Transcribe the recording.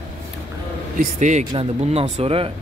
Listeye eklendi. Bundan sonra